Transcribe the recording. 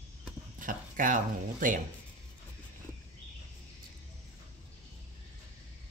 Thạch cao ngũ tiền.